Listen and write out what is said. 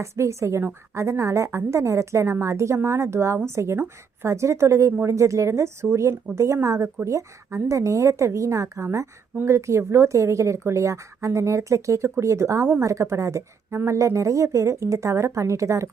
தஸ்பீஹ் செய்யணும். அதனால் அந்த நேரத்தில் நம்ம அதிகமான துஆவும் செய்யணும். ஃபஜ்ர் தொழுகை முடிஞ்சதுலேருந்து சூரியன் உதயமாகக்கூடிய அந்த நேரத்தை வீணாக்காமல் உங்களுக்கு எவ்வளோ தேவைகள் இருக்கும் இல்லையா, அந்த நேரத்தில் கேட்கக்கூடிய துஆவும் மறக்கப்படாது. நம்மள நிறைய பேர் இந்த தவறை பண்ணிட்டு தான் இருக்கோம்.